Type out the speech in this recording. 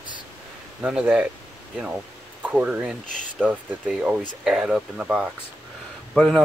None of that, you know, quarter-inch stuff that they always add up in the box. But enough.